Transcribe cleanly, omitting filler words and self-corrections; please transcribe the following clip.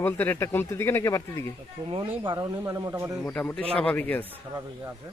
বলতে রেটটা কমতে দিকে নাকি বাড়তি দিকে? কমও নেই, বাড়াও নেই, মানে মোটামুটি। মোটামুটি স্বাভাবিক আছে। স্বাভাবিক আছে।